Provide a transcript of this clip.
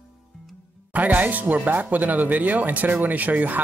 Hi guys, we're back with another video, and today we're going to show you how